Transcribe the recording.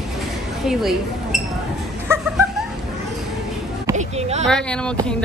Haley. Waking up. We're at Animal Kingdom.